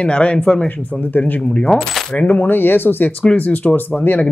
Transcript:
நிறைய இன்ஃபர்மேஷன்ஸ் வந்து தெரிஞ்சுக்க முடியும். 2-3 ஏசூஸ் எக்ஸ்க்ளூசிவ் ஸ்டோர்ஸ்க்கு வந்து எனக்கு